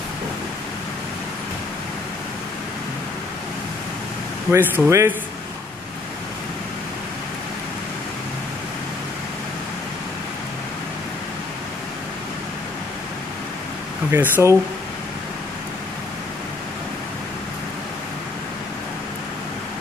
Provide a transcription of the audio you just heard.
Waist to waist. Okay, so.